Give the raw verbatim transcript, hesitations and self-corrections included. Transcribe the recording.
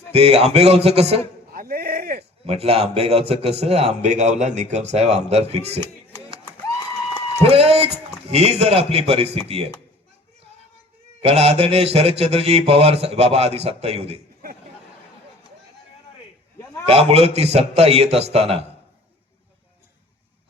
ते आंबेगावचं कसं? म्हटलं, आंबेगावचं कसं? आंबेगावला निकम साहेब आमदार फिक्स आहे. ही जर आपली परिस्थिती आहे, कारण आदरणीय शरदचंद्रजी पवार साहेब, बाबा आधी सत्ता येऊ दे, त्यामुळं ती सत्ता येत असताना.